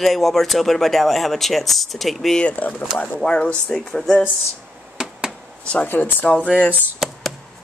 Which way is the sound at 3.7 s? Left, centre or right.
Centre.